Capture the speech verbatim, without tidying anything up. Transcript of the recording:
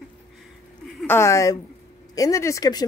Uh, in the description